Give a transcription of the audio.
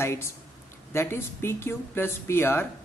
Sides, that is PQ plus PR.